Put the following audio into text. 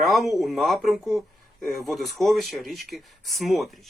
Прямо у напрямку водосховища річки Смотрич.